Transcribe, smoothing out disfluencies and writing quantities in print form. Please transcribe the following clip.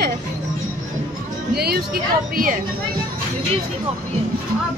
यही उसकी कॉपी है, ये भी उसकी कॉपी है।